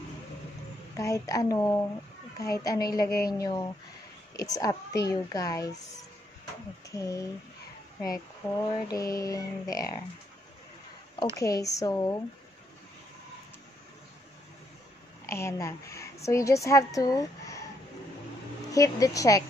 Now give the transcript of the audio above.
Kahit ano ilagay nyo, it's up to you guys. Okay. Recording there. Okay, so, ayan na. So, you just have to hit the check.